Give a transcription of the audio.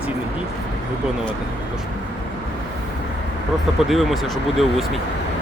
Дій виконувати. Тож просто подивимося, що буде о 8.